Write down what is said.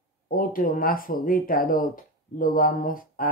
Otro mazo de tarot lo vamos a